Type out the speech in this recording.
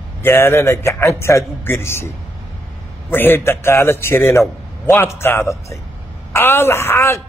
Gaalana gacantaad u gelisay, wixii dhaqaalo jirayna waad qaadatay. Alxaq.